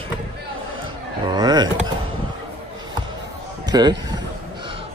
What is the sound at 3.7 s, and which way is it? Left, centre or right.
Speech, centre.